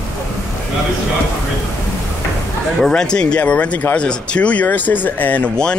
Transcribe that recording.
We're renting cars. There's two Uruses and one